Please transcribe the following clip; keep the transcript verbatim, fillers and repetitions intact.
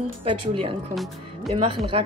Bei Julie ankommen. Wir machen